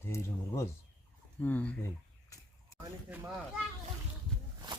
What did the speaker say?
এই সুন্দর বোঝ। হুম। এই। পানিতে মাছ।